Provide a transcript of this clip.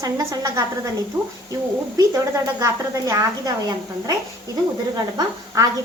ಸಣ್ಣ ಸಣ್ಣ ಗಾತ್ರದಲ್ಲಿದ್ದು ಇವು ಉಬ್ಬಿ ದೊಡ್ಡ ದೊಡ್ಡ ಗಾತ್ರದಲ್ಲಿ ಆಗಿದಾವೆ ಅಂತಂದ್ರೆ ಇದು ಉದುರುಗಡಬ ಆಗಿದೆ.